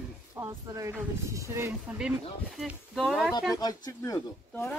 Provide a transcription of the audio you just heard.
Bazıları öyle olur, şişiriyor insan. Benim işte doğrarken Bunlar da pek acı çıkmıyordu.